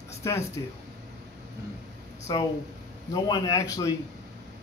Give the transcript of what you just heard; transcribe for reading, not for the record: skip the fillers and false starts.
Standstill. So no one actually.